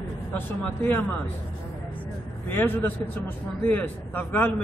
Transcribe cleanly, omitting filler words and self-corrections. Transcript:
Τα σωματεία μας, πιέζοντας και τις ομοσπονδίες, θα βγάλουμε.